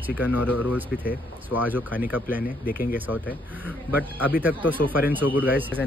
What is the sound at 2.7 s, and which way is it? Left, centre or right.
Speech, left.